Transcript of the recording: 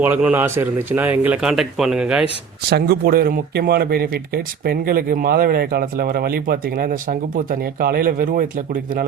வளர்க்கணும்னு ஆசை இருந்துச்சுன்னா எங்களை காண்டாக்ட் பண்ணுங்க கைஸ். சங்குப்பூட ஒரு முக்கியமான பெனிஃபிட் கைட்ஸ், பெண்களுக்கு மாதவிடாய் காலத்தில் வர வலி பார்த்தீங்கன்னா இந்த சங்குப்பூ தண்ணியை காலையில் வெறும் வயிற்றுல குடிக்கிறதுனால.